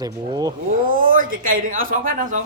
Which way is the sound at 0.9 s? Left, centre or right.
Right.